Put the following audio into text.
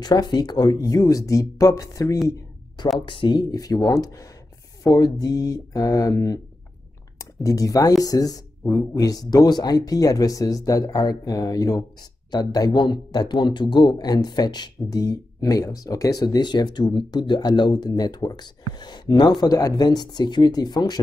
Traffic or use the POP3 proxy if you want for the devices with those IP addresses that are you know, that want to go and fetch the mails. Okay, so this you have to put the allowed networks. Now for the advanced security function.